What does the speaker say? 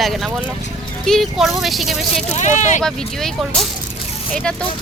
লাগে না বলো, কি করবো? বেশিকে বেশি একটু ফটো বা ভিডিওই করব। এটা তো।